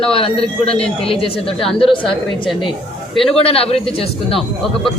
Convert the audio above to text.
వారందరికీ కూడా నేను తెలియజేసేటట్టు అందరూ సహకరించండి. పెనుగొండను అభివృద్ధి చేసుకుందాం. ఒక పక్క.